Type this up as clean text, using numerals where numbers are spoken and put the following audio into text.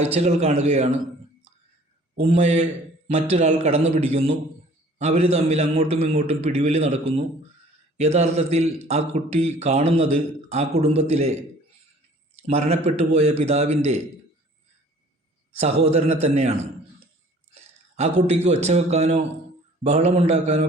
കാഴ്ചകൾ കാണുകയാണ്. ഉമ്മയെ മറ്റൊരാൾ കടന്നു പിടിക്കുന്നു. അവർ തമ്മിൽ അങ്ങോട്ടും ഇങ്ങോട്ടും പിടിവലി നടക്കുന്നു. യഥാർത്ഥത്തിൽ ആ കുട്ടി കാണുന്നത് ആ കുടുംബത്തിലെ മരണപ്പെട്ടുപോയ പിതാവിന്റെ സഹോദരനെ തന്നെയാണ്. ആ കുട്ടിക്ക് ഒച്ച വെക്കാനോ ബഹളമുണ്ടാക്കാനോ.